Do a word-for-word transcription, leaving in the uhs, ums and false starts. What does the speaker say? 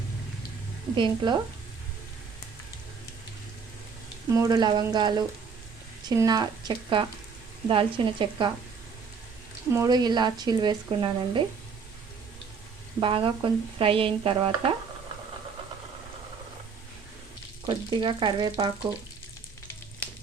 దీంట్లో మూడు లవంగాలు, చిన్న చెక్క, దాల్చిన చెక్క, మూడు ఇలాచీలు వేసుకున్నానండి. బాగా కొంచెం ఫ్రై అయిన తర్వాత కొద్దిగా కరివేపాకు.